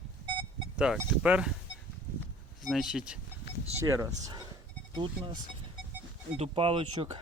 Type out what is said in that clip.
Так, тепер, значить, ще раз. Тут у нас до палочок.